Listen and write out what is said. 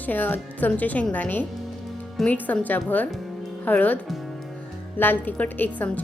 चमचे शेंगदाणे, मीठ चमचाभर, हळद, लाल तिखट 1 चमचा.